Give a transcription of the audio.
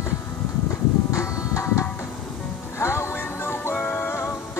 How in the world?